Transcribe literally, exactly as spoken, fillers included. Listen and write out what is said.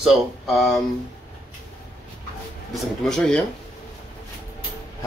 So, um, this enclosure here.